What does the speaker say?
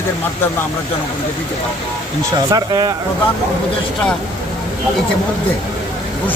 মাধ্যমে আমরা জনগণকে দিতে পারব। স্যার, প্রধান উপদেষ্টা ইতিমধ্যে।